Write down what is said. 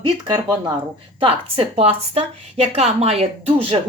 Обід карбонару. Так, це паста, яка має дуже